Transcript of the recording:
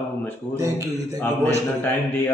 हूँ, मशकूर हूँ। Thank you, आपने इतना टाइम दिया।